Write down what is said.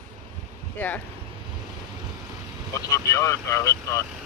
Yeah. What's with the other side of the truck?